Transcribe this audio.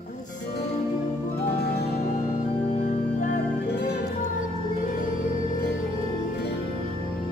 A Savior born that we might live.